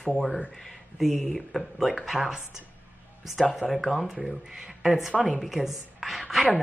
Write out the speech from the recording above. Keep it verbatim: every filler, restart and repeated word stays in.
For the like past stuff that I've gone through. And it's funny because I don't know.